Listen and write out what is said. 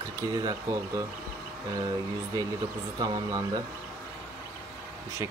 47 dakika oldu. %59'u tamamlandı. Bu şekilde.